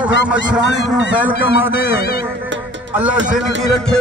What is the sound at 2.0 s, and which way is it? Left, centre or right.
Music, left.